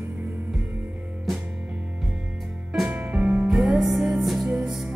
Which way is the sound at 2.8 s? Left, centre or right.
Centre.